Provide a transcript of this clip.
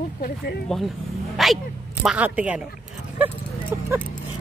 বলো, এই বাঁ হাতে কেন?